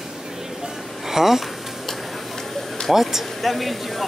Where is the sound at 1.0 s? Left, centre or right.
Centre.